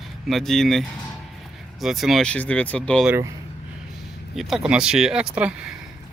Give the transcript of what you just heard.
Надійний за ціною 6900 доларів. І так у нас ще є екстра.